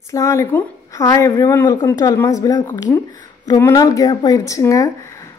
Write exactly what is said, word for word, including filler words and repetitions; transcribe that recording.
அஸ்ஸலாமு அலைக்கும். Hi everyone, welcome to Almas Bilal cooking. ரொம்ப நாள் கேப் ஆயிடுச்சுங்க.